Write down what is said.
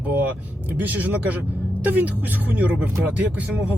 Бо більше жінок каже, та він якусь хуйню робив, ти якось йому.